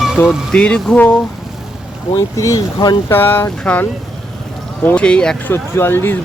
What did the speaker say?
তো দীর্ঘ 35 ঘন্টা ধান পৌঁছেই 144।